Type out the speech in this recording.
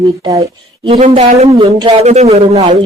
விட்டாய். இருந்தாலும் என்றாவது ஒரு நாள்.